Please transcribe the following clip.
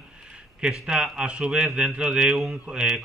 que está a su vez dentro de un